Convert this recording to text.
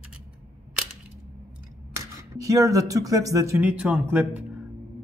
Here are the two clips that you need to unclip.